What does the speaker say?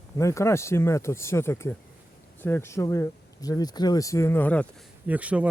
Найкращий метод все-таки, це якщо ви вже відкрили свій виноград, якщо у вас